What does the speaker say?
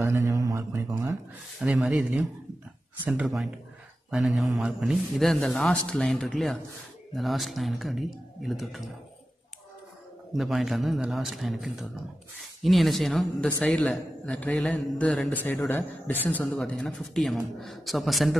15 mm mark பண்ணிக்கோங்க. அதே மாதிரி இதுலேயும் centre point 15 mm mark பண்ணி இதை இந்த லாஸ்ட் லைன் இருக்கு இல்லையா, இந்த லாஸ்ட் லைனுக்கு அப்படி இழுத்து விட்ருங்க. இந்த பாயிண்ட்ல வந்து இந்த லாஸ்ட் லைனுக்கு இழுத்து விட்ருங்க. இனி என்ன செய்யணும், இந்த சைடில் இந்த ட்ரேயில் இந்த ரெண்டு சைடோட டிஸ்டன்ஸ் வந்து பார்த்தீங்கன்னா 50 mm. ஸோ அப்போ சென்டர்